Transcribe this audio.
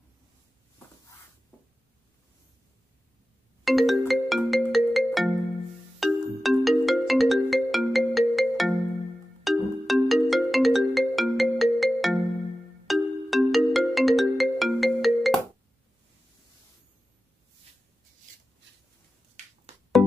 (no speech)